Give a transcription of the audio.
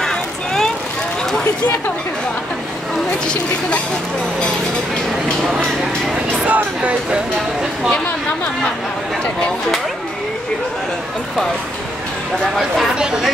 Nie mam chyba. My dzisiaj tylko zakupy. Sorry, baby. Ja mam, mam. Czekaj. And five.